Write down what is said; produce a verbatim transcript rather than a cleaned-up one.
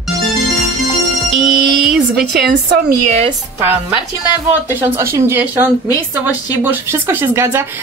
I zwycięzcą jest pan Marcinewo, tysiąc osiemdziesiąt, miejscowość Cibusz, wszystko się zgadza.